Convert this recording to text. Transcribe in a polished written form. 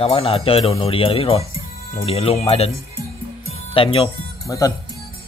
Các bác nào chơi đồ nội địa là biết rồi, nội địa luôn, máy đỉnh, tem nhôm mới tinh.